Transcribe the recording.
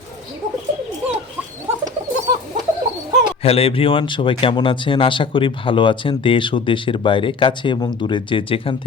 Hello everyone, সবাই কেমন আছেন? আশা করি ভালো আছেন। দেশ ও দেশের বাইরে, কাছে এবং দূরে যে যেখান।